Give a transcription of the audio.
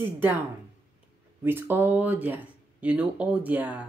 Sit down with all their, you know, all their.